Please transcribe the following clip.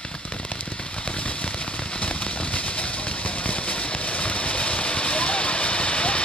(no speech)